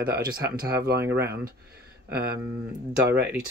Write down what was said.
That I just happen to have lying around directly